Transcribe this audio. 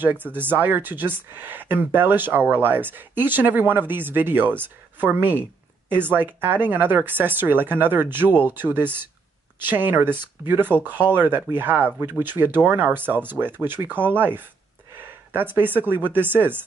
The desire to just embellish our lives. Each and every one of these videos, for me, is like adding another accessory, like another jewel to this chain or this beautiful collar that we have, which we adorn ourselves with, which we call life. That's basically what this is.